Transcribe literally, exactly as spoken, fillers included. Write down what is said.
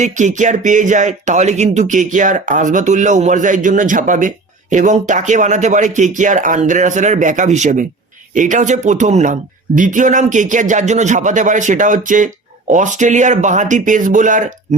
KKR পেয়ে যায়, তাহলে কিন্তু কেকেআর আজমাতুল্লাহ উমারজাইয়ের জন্য ঝাঁপাবে এবং তাকে বানাতে পারে কেকেআর আন্দ্রে রাসেলের ব্যাকআপ হিসেবে। এটা হচ্ছে প্রথম নাম। দ্বিতীয় নাম কেকেআর যার জন্য ঝাঁপাতে পারে, সেটা হচ্ছে অস্ট্রেলিয়ার বাঁহাতি পেস বোলার।